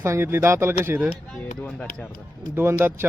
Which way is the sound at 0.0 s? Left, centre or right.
Right.